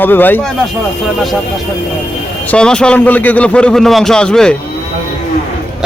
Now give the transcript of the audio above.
হবে ভাই? 6 মাস, 6 মাস, 7 মাস। 6 মাস পালন করলে কি এগুলো পরিপূর্ণ মাংস আসবে?